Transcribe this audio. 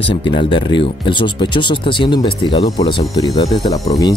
En Pinar del Río. El sospechoso está siendo investigado por las autoridades de la provincia.